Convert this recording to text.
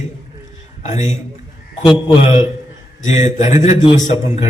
आणि खूप जे दारिद्र्य दिवस आपण.